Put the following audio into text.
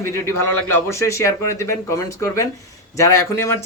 ভিডিওটি ভালো লাগলে অবশ্যই শেয়ার করে দিবেন, কমেন্টস করবেন। যারা এখনই আমার